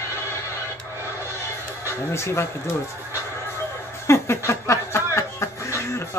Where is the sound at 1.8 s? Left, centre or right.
Left.